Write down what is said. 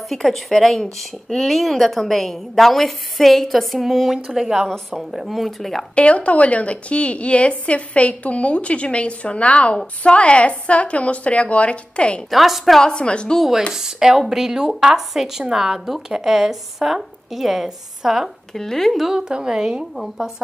Fica diferente. Linda também. Dá um efeito, assim, muito legal na sombra. Muito legal. Eu tô olhando aqui e esse efeito multidimensional, só essa que eu mostrei agora que tem. Então, as próximas duas é o brilho acetinado, que é essa e essa. Que lindo também. Vamos passar.